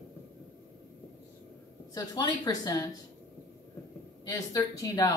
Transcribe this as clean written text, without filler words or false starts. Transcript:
So 20% is $13.